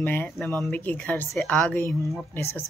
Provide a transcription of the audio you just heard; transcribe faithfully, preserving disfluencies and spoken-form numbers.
मैं मैं मम्मी के घर से आ गई हूँ अपने ससुर।